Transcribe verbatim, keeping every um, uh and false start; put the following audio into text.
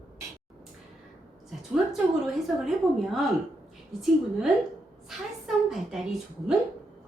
자, 종합적으로 해석을 해보면 이 친구는 사회성 발달이 조금은